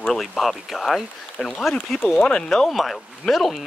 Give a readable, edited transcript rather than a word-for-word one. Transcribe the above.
Really Bobby Guy? And why do people want to know my middle